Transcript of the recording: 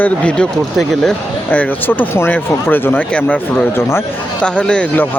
Video করতে গেলে ছোট ফোনের প্রয়োজন হয়, ক্যামেরার প্রয়োজন হয়, তাহলে এগুলো ভালো।